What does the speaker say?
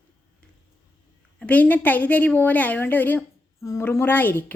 പിന്നെ തരി തരി പോലെ ആയതുകൊണ്ട് ഒരു മുറുമുറായിരിക്കും.